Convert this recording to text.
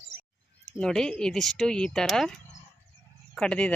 ನೋಡಿ, ಇದಿಷ್ಟು ಈ ಥರ ಕಡ್ದಿದ್ದಾರೆ.